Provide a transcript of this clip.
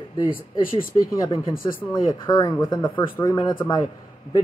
These issues speaking have been consistently occurring within the first 3 minutes of my video.